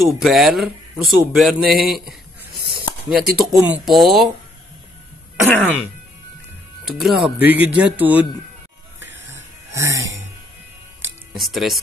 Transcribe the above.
Crossover ni Antetokounmpo. Ito, grabe gid niya, tud. Ay. Stress.